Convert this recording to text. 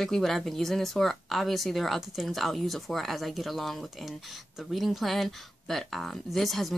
What I've been using this for. Obviously, there are other things I'll use it for as I get along within the reading plan, but this has been